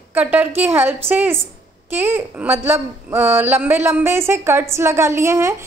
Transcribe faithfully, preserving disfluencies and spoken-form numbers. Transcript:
Cutter की help से इसके मतलब लंबे लंबे से कट्स लगा लिए हैं।